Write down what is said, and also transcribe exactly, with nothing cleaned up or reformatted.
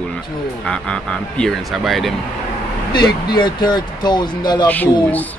True. And, and, and parents I buy them big dear thirty thousand dollar shoes. Boot.